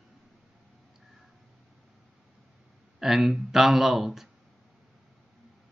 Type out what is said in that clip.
And download.